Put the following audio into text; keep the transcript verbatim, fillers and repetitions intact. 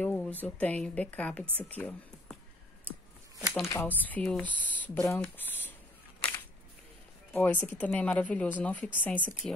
Eu uso, eu tenho backup disso aqui, ó. Pra tampar os fios brancos. Ó, esse aqui também é maravilhoso, não fico sem isso aqui, ó.